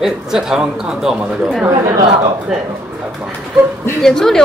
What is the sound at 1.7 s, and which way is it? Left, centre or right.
Speech, right.